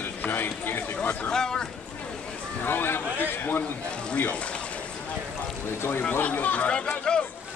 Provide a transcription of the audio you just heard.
A gigantic mushroom. You're only able to fix one wheel. It's only one wheel drive. Go, go, go!